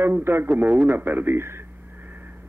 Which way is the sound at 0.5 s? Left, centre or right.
Right.